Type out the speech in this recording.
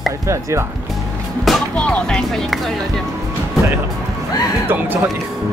係非常之難。我個菠蘿掟佢影衰咗啫。係啊，啲動作要。